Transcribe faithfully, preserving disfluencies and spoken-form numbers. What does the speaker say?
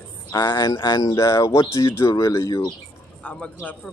And and uh, what do you do really? You I'm a club.